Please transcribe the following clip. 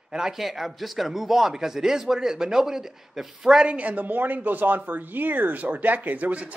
And I can't, I'm just going to move on because it is what it is. But nobody, the fretting and the mourning goes on for years or decades. There was a